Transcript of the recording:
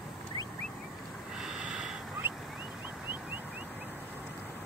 (no speech)